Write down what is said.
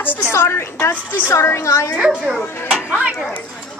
That's the soldering iron. My girl.